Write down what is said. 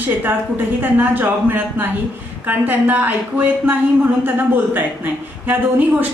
शेतात कुठेही त्यांना जॉब मिळत नाही, कारण त्यांना ऐकू येत नाही म्हणून त्यांना बोलता येत नाही. ह्या दोन्ही गोष्टी.